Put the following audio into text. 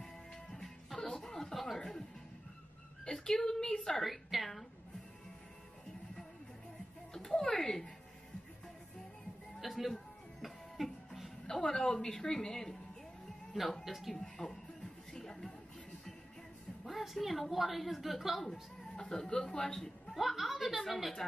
Uh-oh. So her. Excuse me, sir. Break down. The boy. That's new. That one always be screaming at it. No, that's cute. Oh. See, I be why is he in the water in his good clothes? That's a good question. Why all of them in there?